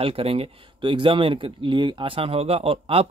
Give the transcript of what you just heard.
हल करेंगे तो एग्जाम के लिए आसान होगा और आप।